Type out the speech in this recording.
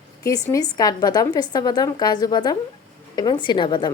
কিশমিশ, কাঠবাদাম, পেস্তা বাদাম, কাজু বাদাম এবং বাদাম।